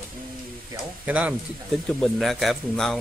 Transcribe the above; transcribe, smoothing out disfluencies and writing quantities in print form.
Cái đó là tính trung bình ra cả vườn non.